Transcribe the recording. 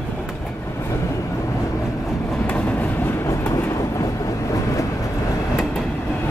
(no speech)